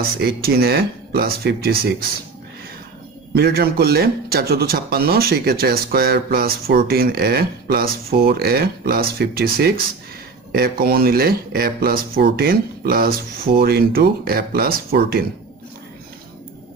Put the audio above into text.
18a plus 56। Middle term করলে 4 14 56, সেই ক্ষেত্রে square plus 14a plus 4a plus 56, a common নিলে a plus 14 plus 4 into a plus 14।